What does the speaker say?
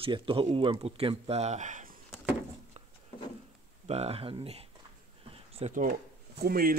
Siihen tuohon uuden putken päähän, niin se tuo kumi.